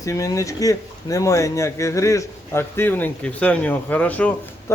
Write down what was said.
Сіміннички, немає ніяких гриж, активненький, все в нього хорошо.